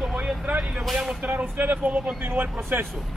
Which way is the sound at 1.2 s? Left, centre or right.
Right.